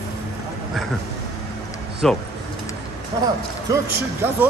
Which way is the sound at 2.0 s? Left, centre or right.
Centre.